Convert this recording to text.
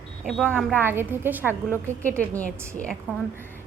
এবং আমরা আগে থেকে শাকগুলোকে কেটে নিয়েছি। এখন